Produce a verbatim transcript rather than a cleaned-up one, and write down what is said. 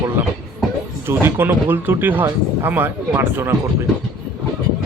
করলাম। যদি কোনো ভুল ত্রুটি হয় আমায় মার্জনা করবে।